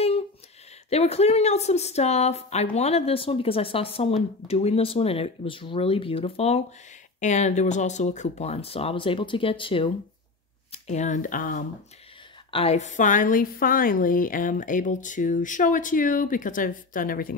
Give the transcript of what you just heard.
They were clearing out some stuff. I wanted this one because I saw someone doing this one and it was really beautiful. And there was also a coupon, so I was able to get two. And I finally, finally am able to show it to you because I've done everything.